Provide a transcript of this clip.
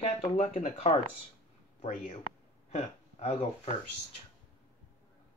Got the luck in the cards for you. Huh, I'll go first.